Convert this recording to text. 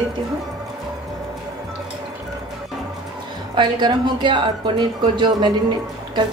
लेती हूँ। ऑयल गर्म हो गया और पनीर को जो मैरिनेट करके।